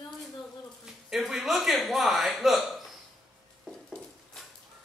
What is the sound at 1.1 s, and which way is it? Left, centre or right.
A man's voice, centre.